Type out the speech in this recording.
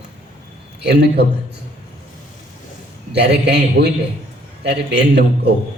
એમને ખબર છે. જ્યારે કંઈ હોય ને ત્યારે બેનને હું કહું.